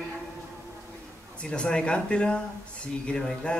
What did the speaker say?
Si la sabe, cántela. Si quiere bailar.